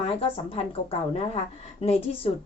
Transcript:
ก็สัมพันธ์เก่าๆนะคะ ในที่สุด